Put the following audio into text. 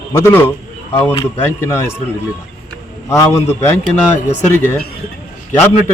ಮೊದಲು ಆ ಒಂದು ಬ್ಯಾಂಕಿನ ಹೆಸರಲ್ಲಿ ಇರಲಿಲ್ಲ. ಆ ಒಂದು ಬ್ಯಾಂಕಿನ ಹೆಸರಿಗೆ ಕ್ಯಾಬಿನೆಟ್.